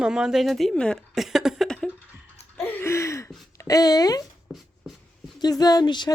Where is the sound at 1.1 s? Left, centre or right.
Centre.